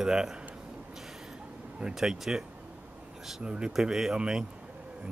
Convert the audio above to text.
That. Rotate it, slowly pivot it on me, and